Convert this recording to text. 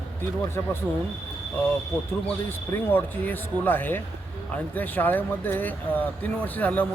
3 वर्षापासून कोथरूडमध्ये spring वॉर्डची school आहे आणि त्या शाळेमध्ये 3 वर्ष झालं.